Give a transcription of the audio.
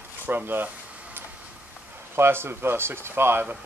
From the class of 65.